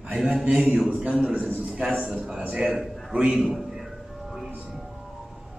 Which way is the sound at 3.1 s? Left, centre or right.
Right.